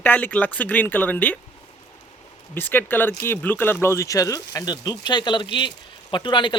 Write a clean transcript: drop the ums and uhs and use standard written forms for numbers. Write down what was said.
Metallic Lux green colour అండి. Biscuit కలర్కి blue colour blouse ఇచ్చారు. అండ్ దూప్ చాయ్ కలర్కి పట్టురాణి కలర్.